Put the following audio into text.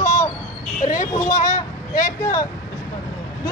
Rape हुआ है, एक।